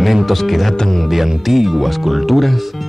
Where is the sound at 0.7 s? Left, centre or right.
Centre.